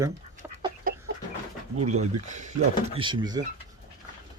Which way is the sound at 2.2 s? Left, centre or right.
Right.